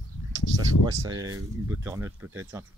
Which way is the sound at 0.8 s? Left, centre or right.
Centre.